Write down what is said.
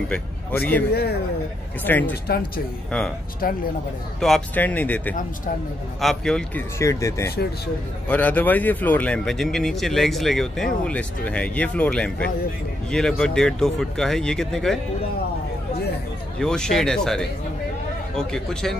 पे। और ये स्टैंड चाहिए। हाँ, स्टैंड लेना पड़ेगा। तो आप स्टैंड नहीं देते? हम स्टैंड नहीं देते, आप केवल शेड देते हैं। शेड। और अदरवाइज ये फ्लोर लैंप है जिनके नीचे लेग्स लगे होते हैं, वो लिस्ट है। ये फ्लोर लैंप है, ये लगभग 1.5-2 फुट का है। ये कितने का है? पूरा ये वो शेड है सारे। ओके, कुछ है।